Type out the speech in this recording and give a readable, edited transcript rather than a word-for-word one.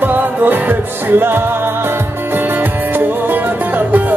Πάντοτε ψηλά κι όλα καλά.